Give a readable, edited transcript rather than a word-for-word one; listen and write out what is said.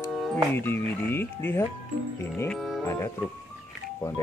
Widih, widih, lihat, ini ada truk.